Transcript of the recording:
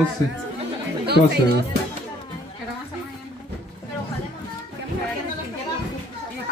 12. 12.